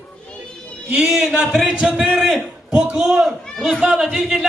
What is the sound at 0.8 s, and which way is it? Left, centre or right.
Speech, right.